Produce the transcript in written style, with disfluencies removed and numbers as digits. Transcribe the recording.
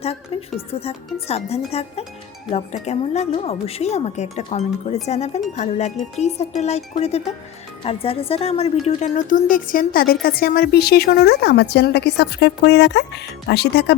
থাকবেন, সুস্থ থাকবেন, সাবধানে থাকবেন। ব্লগটা কেমন লাগলো অবশ্যই আমাকে একটা কমেন্ট করে জানাবেন। ভালো লাগলে প্লিজ একটা লাইক করে দেবেন। আর যারা যারা আমার ভিডিওটা নতুন দেখছেন তাদের কাছে আমার বিশেষ অনুরোধ, আমার চ্যানেলটাকে সাবস্ক্রাইব করে রাখার, পাশে থাকা।